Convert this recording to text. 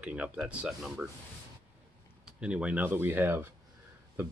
Looking up that set number. Anyway, now that we have the